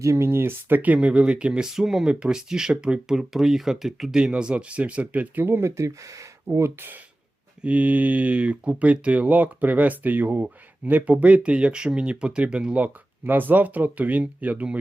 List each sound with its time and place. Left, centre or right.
0.0 s speech: right
7.6 s speech: right